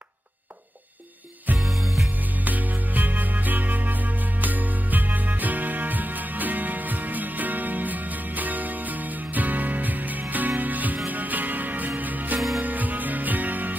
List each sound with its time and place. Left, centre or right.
1.6 s music: centre
2.4 s music: right